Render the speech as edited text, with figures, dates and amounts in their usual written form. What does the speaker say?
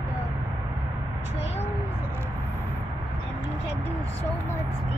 The trails and you can do so much.